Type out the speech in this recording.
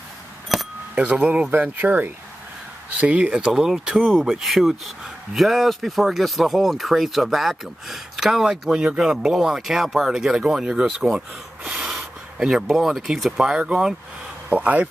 Is a little venturi. See, it's a little tube. It shoots just before it gets to the hole and creates a vacuum. It's kind of like when you're going to blow on a campfire to get it going, you're just going, and you're blowing to keep the fire going. Well, I